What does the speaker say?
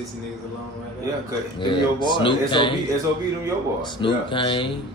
Niggas alone right now. Yeah, cause them your boy. Snoop SOB, them your boy. Snoop came.